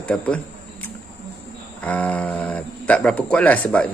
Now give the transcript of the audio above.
Apa, tak berapa kuat lah sebab.